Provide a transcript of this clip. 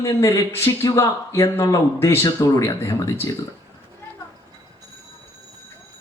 നിന്ന് രക്ഷിക്കുക എന്നുള്ള ഉദ്ദേശത്തോടുകൂടി അദ്ദേഹം അത് ചെയ്തത്.